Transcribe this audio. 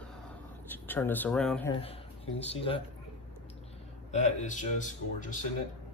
Turn this around here. Can you see that? That is just gorgeous, isn't it?